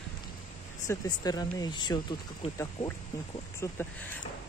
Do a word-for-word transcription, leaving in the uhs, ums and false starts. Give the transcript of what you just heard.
С этой стороны еще тут какой-то корт, не корт, что-то.